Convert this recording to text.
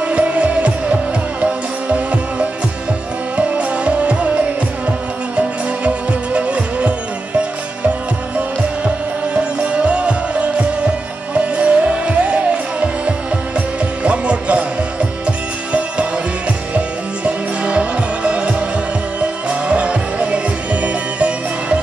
One more time.